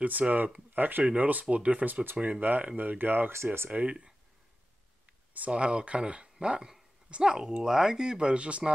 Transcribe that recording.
It's actually a noticeable difference between that and the Galaxy S8. Saw how kind of not, it's not laggy, but it's just